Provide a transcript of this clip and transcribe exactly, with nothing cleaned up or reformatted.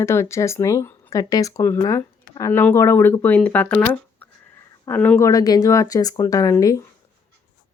అయితే వచ్చేస్తున్నాయి, కట్టేసుకుంటున్నా. అన్నం కూడా ఉడికిపోయింది పక్కన. అన్నం కూడా గంజి వాట్ చేసుకుంటానండి.